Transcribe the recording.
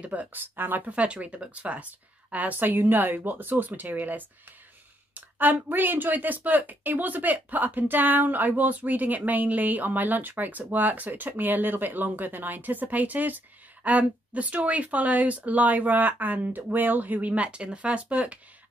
The books, and I prefer to read the books first, so you know what the source material is. Really enjoyed this book. It was a bit put up and down. I was reading it mainly on my lunch breaks at work, so it took me a little bit longer than I anticipated. The story follows Lyra and Will, who we met in the first book.